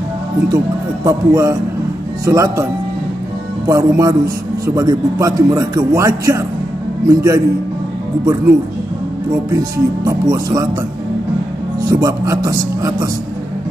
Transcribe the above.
Untuk Papua Selatan, Pak Rumadus sebagai Bupati Merauke wajar menjadi gubernur Provinsi Papua Selatan, sebab atas